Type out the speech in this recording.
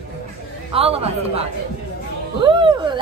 All of us, he bought it. Ooh.